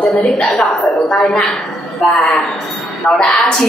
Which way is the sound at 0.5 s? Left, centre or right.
Centre.